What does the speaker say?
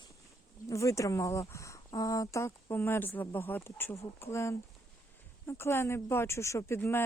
Витримала. А так померзла багато чого. Клен. Ну, клени бачу, що підмерзли.